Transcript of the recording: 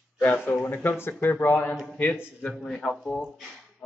Yeah, so when it comes to Clear Bra and the kits, it's definitely helpful.